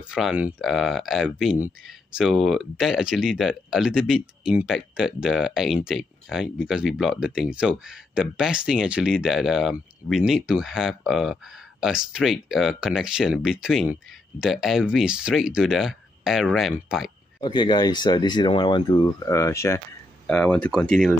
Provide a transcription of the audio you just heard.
Front air vent. So that actually that a little bit impacted the air intake, right? Because we blocked the thing. So the best thing actually that we need to have a straight connection between the air vent straight to the air ram pipe. Okay guys, this is the one I want to share. I want to continue.